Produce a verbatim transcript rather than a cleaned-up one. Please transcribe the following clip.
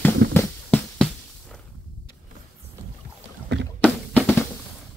(no speech)